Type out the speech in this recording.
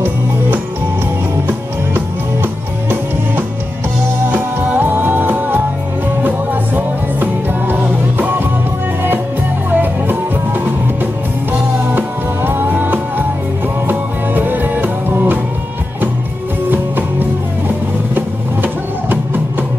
Ay, corazón espinado, cómo duele, me duele amar. Ay, cómo me duele el amor.